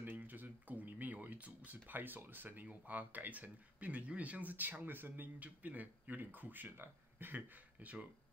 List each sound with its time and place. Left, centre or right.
0.0 s speech: right